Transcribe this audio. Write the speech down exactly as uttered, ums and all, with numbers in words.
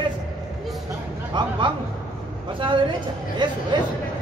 Vamos, vamos. Pasa a la derecha. Eso, eso.